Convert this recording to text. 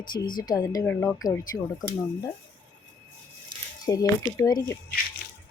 ചീച്ചിട്ട് അതിന്റെ വെള്ളമൊക്കെ ഒഴിച്ച് കൊടുക്കുന്നുണ്ട്. ശരിയായി കിട്ടുമായിരിക്കും.